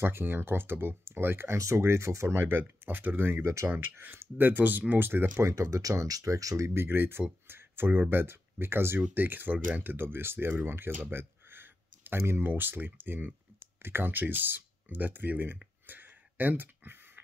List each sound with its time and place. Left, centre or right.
0.0 s speech: right
2.4 s speech: right
5.5 s speech: right
10.6 s a sound: right
12.4 s speech: right
15.9 s a sound: right